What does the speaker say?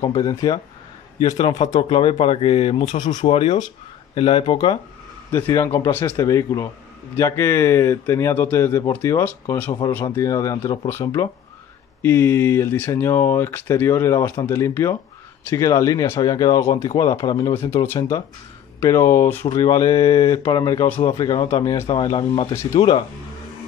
Competencia, y esto era un factor clave para que muchos usuarios en la época decidieran comprarse este vehículo, ya que tenía dotes deportivas, con esos faros antiniebla delanteros, por ejemplo, y el diseño exterior era bastante limpio. Sí que las líneas habían quedado algo anticuadas para 1980, pero sus rivales para el mercado sudafricano también estaban en la misma tesitura.